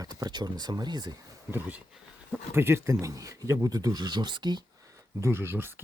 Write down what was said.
А тепер чорні саморізи, друзі. Повірте мені, я буду дуже жорсткий, дуже жорсткий.